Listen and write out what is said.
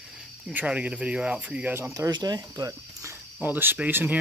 I'm trying to get a video out for you guys on Thursday, but all this space in here.